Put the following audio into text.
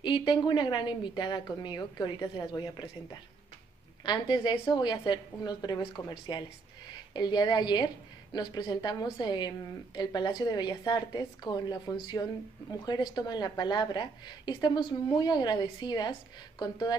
Y tengo una gran invitada conmigo que ahorita se las voy a presentar. Antes de eso voy a hacer unos breves comerciales. El día de ayer nos presentamos en el Palacio de Bellas Artes con la función Mujeres Toman la Palabra y estamos muy agradecidas con toda